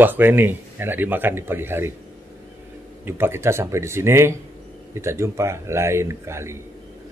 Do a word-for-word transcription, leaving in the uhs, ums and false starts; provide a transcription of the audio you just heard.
Buah kue ini enak dimakan di pagi hari. Jumpa kita sampai di sini. Kita jumpa lain kali.